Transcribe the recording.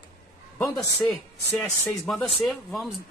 Banda C, CS6 banda C, vamos